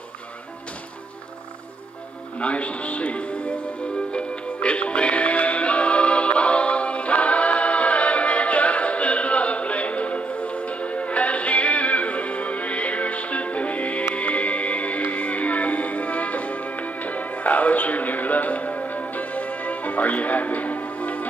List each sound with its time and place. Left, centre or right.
2.3 s speech: left
4.1 s music: left